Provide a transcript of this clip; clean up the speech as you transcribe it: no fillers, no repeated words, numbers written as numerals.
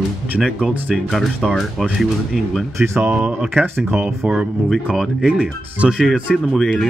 Jenette Goldstein got her start while she was in England. She saw a casting call for a movie called Aliens. So she had seen the movie Aliens.